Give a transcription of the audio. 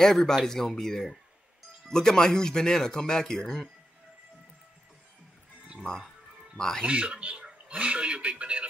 Everybody's gonna be there. Look at my huge banana. Come back here. My huge. I'll show you a big banana.